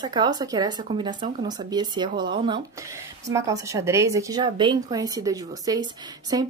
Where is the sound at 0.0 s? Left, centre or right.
Centre.